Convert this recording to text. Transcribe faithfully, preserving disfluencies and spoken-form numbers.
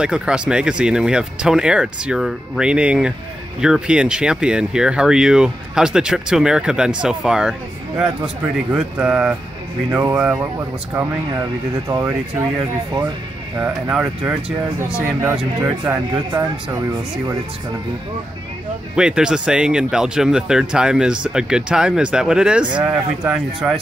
Cyclocross Magazine, and we have Toon Aerts, your reigning European champion here. How are you? How's the trip to America been so far? Yeah, it was pretty good. Uh, we know uh, what, what was coming. Uh, we did it already two years before. Uh, and now the third year, they say in Belgium third time, good time, so we will see what it's gonna be. Wait, there's a saying in Belgium, the third time is a good time? Is that what it is? Yeah, every time you try